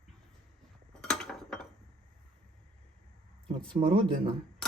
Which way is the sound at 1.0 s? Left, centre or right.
Centre.